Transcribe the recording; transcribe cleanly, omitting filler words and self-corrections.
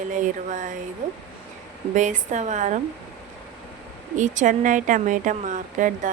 2025 బేస్తవారం. ఈ చెన్నై టమాటా మార్కెట్.